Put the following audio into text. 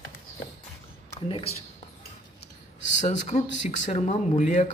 Next, Sanskrit શિક્ષણમાં.